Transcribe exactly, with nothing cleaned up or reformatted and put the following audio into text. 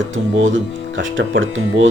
போது, கஷ்டப்படுத்தும் போது.